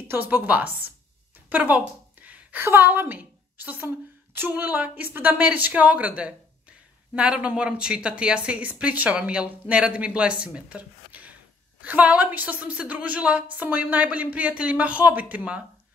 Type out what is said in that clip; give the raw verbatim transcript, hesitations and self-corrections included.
I to zbog vas. Prvo, hvala mi što sam čulila ispred američke ograde. Naravno moram čitati, ja se ispričavam, jel ne radi mi blesimetar. Hvala mi što sam se družila sa mojim najboljim prijateljima hobitima.